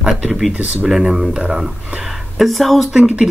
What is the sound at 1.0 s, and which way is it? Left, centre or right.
Speech, centre.